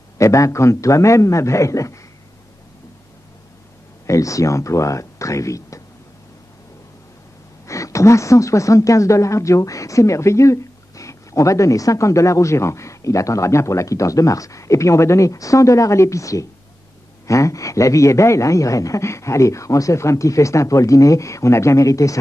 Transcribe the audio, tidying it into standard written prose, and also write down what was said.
Eh ben, compte toi-même, ma belle. Elle s'y emploie très vite. 375 dollars, Joe, c'est merveilleux. On va donner 50 dollars au gérant. Il attendra bien pour la quittance de mars. Et puis on va donner 100 dollars à l'épicier. Hein? La vie est belle, hein, Irène? Allez, on se fera un petit festin pour le dîner. On a bien mérité ça.